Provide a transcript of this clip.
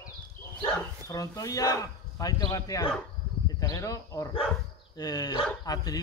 Frontoia parte batean, eta gero hor,